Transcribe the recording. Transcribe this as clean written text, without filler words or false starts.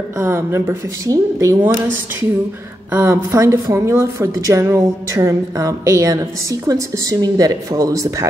Number 15, they want us to find a formula for the general term AN of the sequence, assuming that it follows the pattern.